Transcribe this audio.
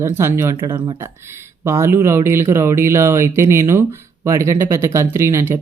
అని సంజు అంటాడు అనమాట. బాలు రౌడీలకు రౌడీలో అయితే నేను వాడికంటే పెద్ద కంత్రీని అని చెప్పి.